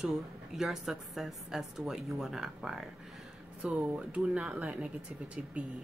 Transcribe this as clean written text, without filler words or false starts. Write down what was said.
to your success as to what you want to acquire. So do not let negativity be